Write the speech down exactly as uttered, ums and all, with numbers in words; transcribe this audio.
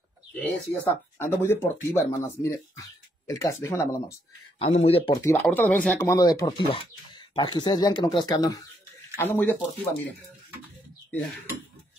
Eso, ya está. Ando muy deportiva, hermanas. Miren, el caso, déjenme la mano. Ando muy deportiva. Ahorita les voy a enseñar cómo ando deportiva. Para que ustedes vean que no creas que ando. Ando muy deportiva, miren. Miren.